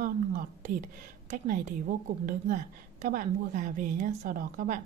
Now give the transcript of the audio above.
Ngon ngọt thịt. Cách này thì vô cùng đơn giản. Các bạn mua gà về nhé, sau đó các bạn.